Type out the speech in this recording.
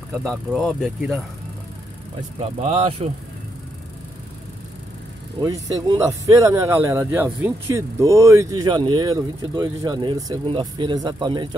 Da Grob aqui mais para baixo. Hoje segunda-feira, minha galera, dia 22 de janeiro, 22 de janeiro, segunda-feira, exatamente.